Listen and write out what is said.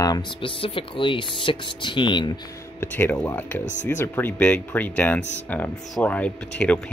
Specifically 16 potato latkes. These are pretty big, pretty dense, fried potato